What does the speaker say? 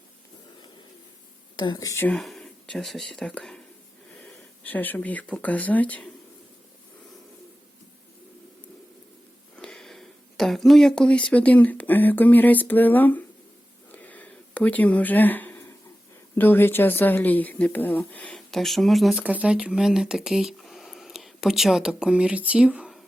Так що, зараз ось так, ще щоб їх показати. Так, ну я колись один комірець плела, потім вже довгий час взагалі їх не плела. Так що, можна сказати, в мене такий початок комірців.